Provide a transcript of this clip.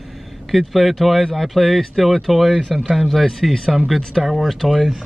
Kids play with toys. I play still with toys. Sometimes I see some good Star Wars toys.